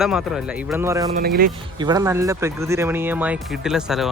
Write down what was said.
ഇവിടെ മാത്രമല്ല, ഇവിടെ എന്ന് പറയുകയാണെന്നുണ്ടെങ്കിൽ ഇവിടെ നല്ല പ്രകൃതി രമണീയമായ കിട്ടില്ല സ്ഥലമാണ്.